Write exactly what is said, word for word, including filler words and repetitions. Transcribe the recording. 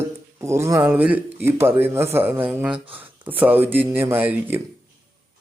പൂർണ്ണ അളവിൽ ഈ പറയുന്ന സാധനങ്ങൾ സൗജന്യമായിരിക്കും.